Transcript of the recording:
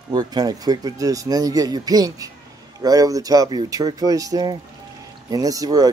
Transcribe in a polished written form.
Work kind of quick with this. And then you get your pink right over the top of your turquoise there. And this is where I